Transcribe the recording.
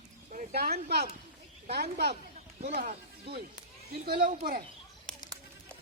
মানে ডান বাম, ডান বাম, দোনো হাত। দুই, তিন কইলে উপরে।